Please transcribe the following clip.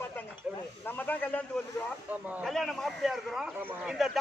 பார்த்தாங்க. நம்ம தான் கல்யாணத்துக்கு வந்துக்கிறோம், கல்யாண மாப்பிள்ளையா இருக்கிறோம். இந்த.